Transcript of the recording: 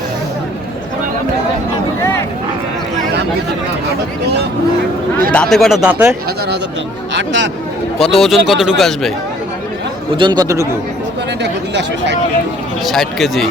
দাঁতে কটা? দাঁতে কত ওজন, কতটুকু আসবে? ওজন কতটুকু? 60 কেজি।